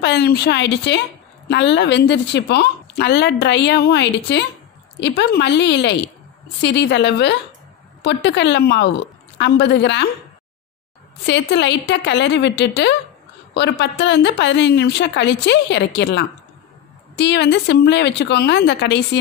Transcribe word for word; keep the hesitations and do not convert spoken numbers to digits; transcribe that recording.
பதினஞ்சு நிமிஷம் ஆயிடுச்சு. நல்லா வெந்துருச்சு. இப்போ நல்லா ட்ரையாகவும் ஆயிடுச்சு. இப்போ மல்லி இலை சிறிதளவு, பொட்டுக்கடலை மாவு ஐம்பது கிராம் சேர்த்து லைட்டாக கிளறி விட்டுட்டு ஒரு பத்துலேருந்து பதினஞ்சு நிமிஷம் கழித்து இறக்கிடலாம். தீ வந்து சிம்லேயே வச்சுக்கோங்க அந்த கடைசி.